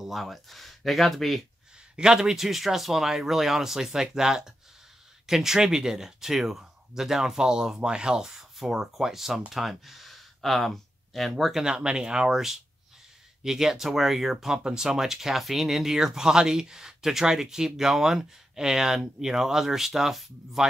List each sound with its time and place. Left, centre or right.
0.0 s speech: centre
2.0 s speech: centre
11.6 s speech: centre